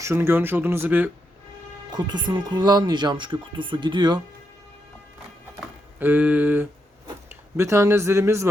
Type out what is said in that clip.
Şunu görmüş olduğunuz gibi kutusunu kullanmayacağım çünkü kutusu gidiyor. Bir tane zilimiz var.